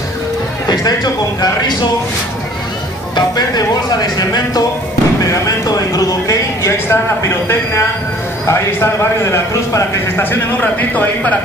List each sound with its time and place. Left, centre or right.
0.7 s speech: left
3.2 s speech: left
5.2 s speech: left
10.6 s speech: left